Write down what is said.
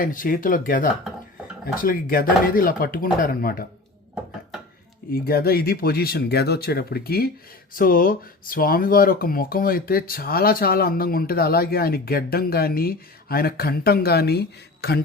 ఆయన చేతిలో గద. యాక్చువల్గా ఈ గద అనేది ఇలా పట్టుకుంటారనమాట. ఈ గద, ఇది పొజిషన్ గద వచ్చేటప్పటికి. సో స్వామివారి ఒక ముఖం అయితే చాలా చాలా అందంగా ఉంటుంది. అలాగే ఆయన గెడ్డం కానీ, ఆయన కంఠం కానీ,